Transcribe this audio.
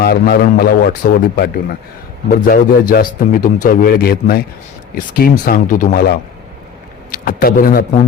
मारणार आणि मला व्हॉट्सअपवरती पाठवणार. बरं, जाऊ द्या, जास्त मी तुमचा वेळ घेत नाही. स्कीम सांगतो तुम्हाला. आत्तापर्यंत आपण.